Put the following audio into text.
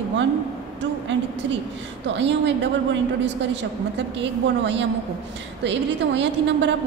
1, 2 and 3. તો અહીંયા હું એક double bond introduce કરી શકું, મતલબ કે એક બોન્ડ હું અહીંયા મૂકું. તો એવી રીતે હું અહીંયાથી નંબર આપું.